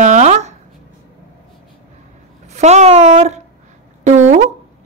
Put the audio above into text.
4 2.